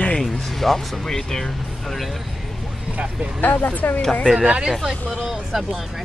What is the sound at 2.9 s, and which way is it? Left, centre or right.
Speech, right.